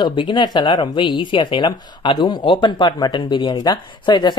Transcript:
So beginners எல்லாம் ரொம்ப ஈஸியாக செய்யலாம். அதுவும் ஓப்பன் பாட் மட்டன் பிரியாணி தான். ஸோ இதை